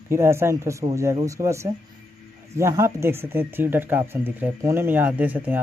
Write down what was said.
फिर ऐसा इंटरफेस हो जाएगा। उसके बाद से यहाँ पे देख सकते हैं थ्री डॉट का ऑप्शन दिख रहा है कोने में, यहाँ देख सकते हैं।